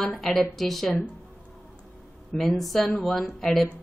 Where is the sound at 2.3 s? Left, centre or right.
Centre.